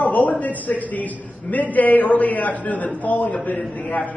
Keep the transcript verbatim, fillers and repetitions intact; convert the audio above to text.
Low and mid sixties, midday, early afternoon, then falling a bit into the afternoon.